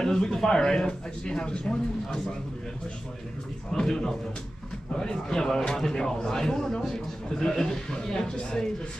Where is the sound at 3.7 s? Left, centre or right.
Centre.